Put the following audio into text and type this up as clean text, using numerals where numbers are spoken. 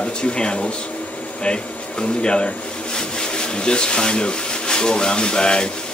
The two handles, okay, put them together and just kind of go around the bag.